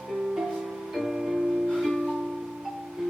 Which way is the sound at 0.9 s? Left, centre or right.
Centre.